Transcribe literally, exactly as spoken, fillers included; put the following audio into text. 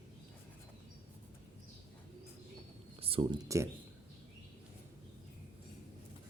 ศูนย์เจ็ด